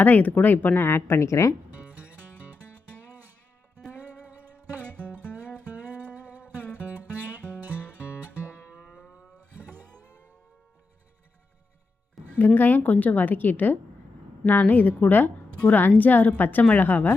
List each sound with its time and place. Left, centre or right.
0.0 s a woman's voice: left
0.9 s a woman's voice: left
1.2 s speech: left
12.5 s a woman's voice: left